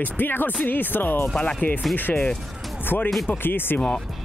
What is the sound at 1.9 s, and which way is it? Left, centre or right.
Speech, left.